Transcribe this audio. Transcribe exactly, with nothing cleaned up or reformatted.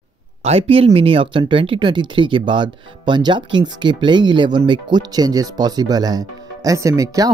I P L mini auction twenty twenty three के बाद Punjab Kings के प्लेइंग इलेवन में कुछ चेंजेस पॉसिबल हैं। ऐसे में क्या।